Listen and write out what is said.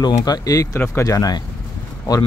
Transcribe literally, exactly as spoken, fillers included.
लोगों का एक तरफ का जाना है। और।